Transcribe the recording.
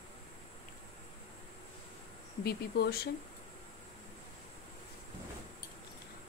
BP portion.